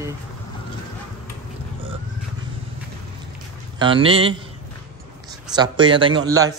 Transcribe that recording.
Yang ni siapa yang tengok live.